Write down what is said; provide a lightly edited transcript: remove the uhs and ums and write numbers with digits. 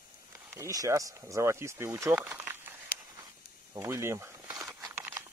И сейчас золотистый лучок выльем.